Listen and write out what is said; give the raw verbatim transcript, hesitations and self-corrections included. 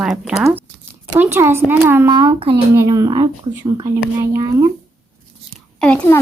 Var biraz. Bunun içerisinde normal kalemlerim var. Kurşun kalemler yani. Evet, hemen.